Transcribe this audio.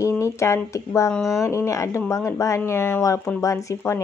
Ini cantik banget, ini adem banget bahannya, walaupun bahan sifon.